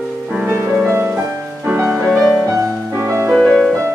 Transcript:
(no speech)